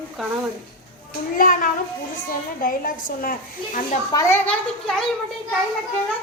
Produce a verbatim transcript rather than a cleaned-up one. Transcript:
கணவன். புல்லானாலும் புருஷன்னு டைலாக் சொன்னேன். அந்த பழைய காலத்து கிளவி மட்டும் கையில.